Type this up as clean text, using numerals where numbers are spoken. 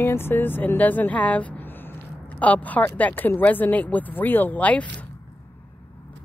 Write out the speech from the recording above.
And doesn't have a part that can resonate with real life.